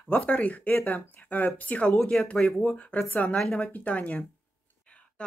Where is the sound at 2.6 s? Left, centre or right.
Left.